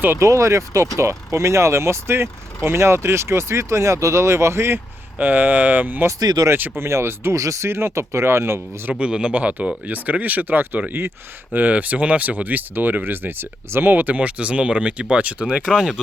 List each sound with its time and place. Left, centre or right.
0.2 s speech: right
5.1 s speech: right
6.1 s speech: right
6.5 s speech: right
6.8 s speech: right
7.3 s speech: right
7.7 s speech: right
8.9 s speech: centre; by 13.9 s right
13.9 s speech: right